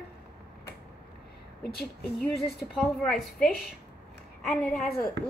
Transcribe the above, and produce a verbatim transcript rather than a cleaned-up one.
which it uses to pulverize fish, and it has a